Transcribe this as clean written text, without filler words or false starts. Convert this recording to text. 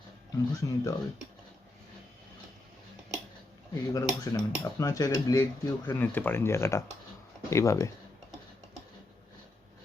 ঘষে নিতে হবে। এই জায়গাটা ঘষে নেবেন। আপনারা চাইলে ব্লেড দিয়ে ঘষে নিতে পারেন জায়গাটা এইভাবে।